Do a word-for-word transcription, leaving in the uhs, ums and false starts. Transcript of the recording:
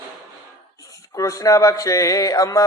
कृष्णपक्षे अम्मा.